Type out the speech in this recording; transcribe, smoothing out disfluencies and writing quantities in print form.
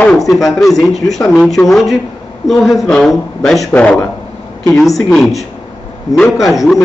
Se faz presente justamente onde? No refrão da escola, que diz o seguinte: meu caju,